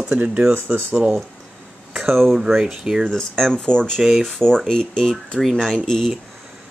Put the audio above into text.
Something to do with this little code right here, this M4J48839E.